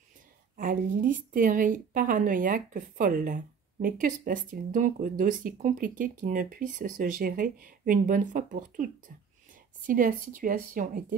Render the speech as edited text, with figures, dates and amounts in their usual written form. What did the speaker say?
À l'hystérie paranoïaque folle. Mais que se passe-t-il donc d'aussi compliqué qu'il ne puisse se gérer une bonne fois pour toutes? Si la situation est